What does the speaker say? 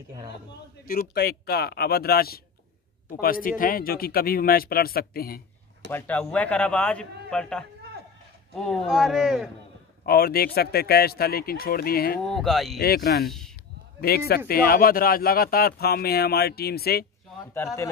तिरुप का एक का अवधराज उपस्थित हैं जो कि कभी भी मैच पलट सकते हैं। पलटा हुआ करब आज पलटा। अरे और देख सकते हैं कैच था लेकिन छोड़ दिए हैं। एक रन। देख सकते हैं अवधराज लगातार फॉर्म में है हमारी टीम से। उतरते।